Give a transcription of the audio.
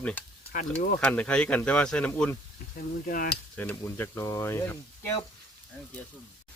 นี่ ขันอยู่ คั่นไข่กันแต่ว่าใส่น้ำอุ่น ใส่มือจะหน่อย ใส่น้ำอุ่นจักหน่อยครับ เจียว เจียวซุ่ม